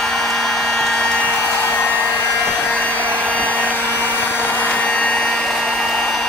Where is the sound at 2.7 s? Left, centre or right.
Centre.